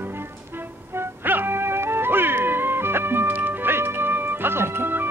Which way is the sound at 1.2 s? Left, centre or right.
Right.